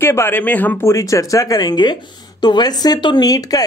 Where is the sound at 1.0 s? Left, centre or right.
Left.